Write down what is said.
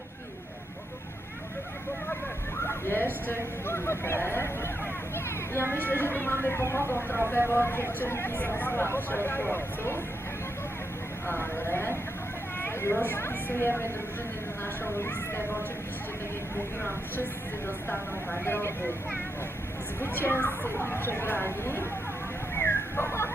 Chwilkę. Jeszcze chwilkę. Ja myślę, że tu mamy pomogą trochę, bo dziewczynki są słabsze od chłopców. Ale już wpisujemy drużyny na naszą listę, bo oczywiście, tak jak mówiłam, wszyscy dostaną nagrody. Zwycięzcy i przegrani.